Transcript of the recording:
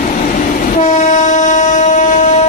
(no speech)